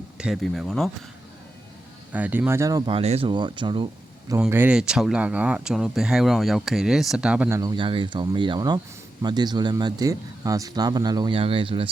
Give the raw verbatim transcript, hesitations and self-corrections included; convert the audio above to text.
ထည့်ပေးမယ်ပေါ့နော်အဲဒီမှာကျတော့ဘာလဲဆိုတော့ကျွန်တော်တို့လွန်ခဲ့တဲ့ခြောက်လကကျွန်တော်တို့ဘယ် high rank ရောက်ခဲ့တယ် star ဘယ်နှလုံးရခဲ့ဆိုတော့မေးတာပေါ့နော်။ Mythic ဆိုလဲ mythic အာ star ဘယ်နှလုံးရခဲ့ဆိုလဲ။